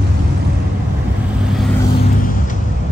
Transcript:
(no speech)